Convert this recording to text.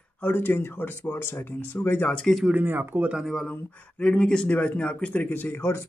How to change hotspot settings. So guys, आज के इस वीडियो में आपको बताने वाला हूँ Redmi के इस डिवाइस में आप किस तरीके से हॉटस्पॉट।